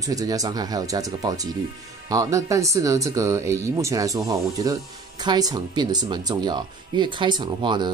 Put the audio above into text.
粹增加伤害，还有加这个暴击率。好，那但是呢，这个以目前来说哈，我觉得开场变得是蛮重要，因为开场的话呢。